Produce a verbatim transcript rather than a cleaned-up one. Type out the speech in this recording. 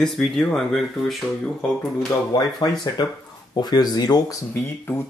This video I'm going to show you how to do the Wi-Fi setup of your Xerox B two.